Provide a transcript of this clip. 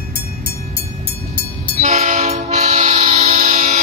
(no speech)